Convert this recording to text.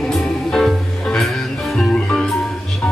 And foolish.